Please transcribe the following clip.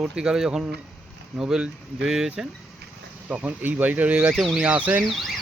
পরবর্তীকালে যখন নোবেল জয়ী হয়েছেন তখন এই বাড়িটা রয়ে গেছে। উনি আসেন।